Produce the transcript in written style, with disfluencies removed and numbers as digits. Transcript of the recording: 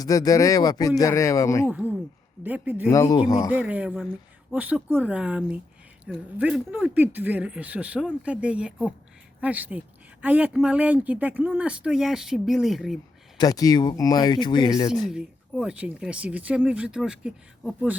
Де дерева Не по під полях, деревами. Лугу, де під На великими лугах. деревами, осокорами, ну і під сосонка де є. О, аж так. А як маленький, так ну настоящий білий гриб. Такі мають Такі вигляд. красиві, очень красиві. Це ми вже трошки опоздали.